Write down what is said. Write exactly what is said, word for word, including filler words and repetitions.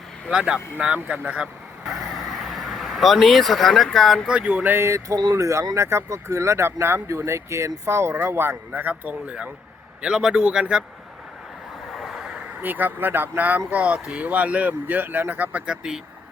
ระดับน้ำกันนะครับ ตอนนี้สถานการณ์ก็อยู่ในธงเหลืองนะครับ ก็คือระดับน้ำอยู่ในเกณฑ์เฝ้าระวังนะครับธงเหลือง เดี๋ยวเรามาดูกันครับ นี่ครับระดับน้ำก็ถือว่าเริ่มเยอะแล้วนะครับ ปกติ